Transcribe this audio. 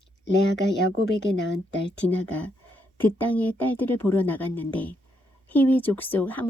레아가 야곱에게 낳은 딸 디나가 그 땅의 딸들을 보러 나갔는데 히위 족속.